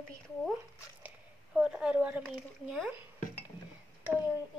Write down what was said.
Biru, ada warna birunya. Atau yang